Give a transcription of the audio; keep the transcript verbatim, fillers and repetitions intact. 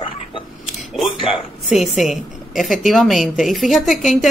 Muy caro. Sí, sí, efectivamente. Y fíjate qué interesante.